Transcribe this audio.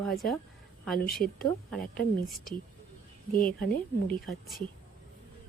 ভাজা, আলু সেদ্ধ আর একটা মিষ্টি দিয়ে এখানে মুড়ি খাচ্ছি।